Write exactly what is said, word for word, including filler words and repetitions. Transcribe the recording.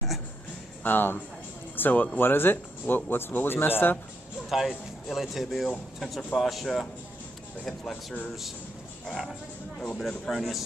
Um, so what is it? What what's what was messed He's, uh, up? Tight iliotibial, tensor fascia, the hip flexors, uh, a little bit of the peroneus.